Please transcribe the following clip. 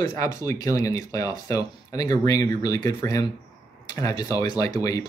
Is absolutely killing in these playoffs, so I think a ring would be really good for him, and I've just always liked the way he